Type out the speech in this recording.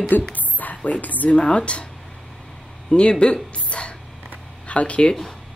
Boots. Wait, zoom out. New boots. How cute.